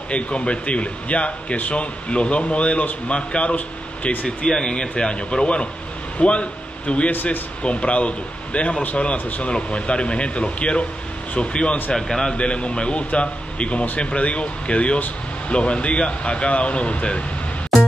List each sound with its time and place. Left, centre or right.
0.1 s speech: left
4.5 s a man's voice: centre
12.4 s speech: left